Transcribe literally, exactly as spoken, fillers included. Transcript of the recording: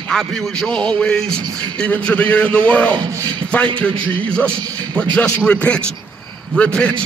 I be with you always, even to the end of the world. Thank you, Jesus. But just repent. Repent.